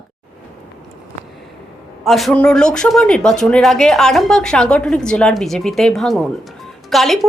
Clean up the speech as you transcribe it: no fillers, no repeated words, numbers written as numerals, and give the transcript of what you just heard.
আসন্ন লোকসভা নির্বাচনের আগে আরামবাগ সাংগঠনিক জেলার বিজেপিতে ভাঙন। কালীপুর।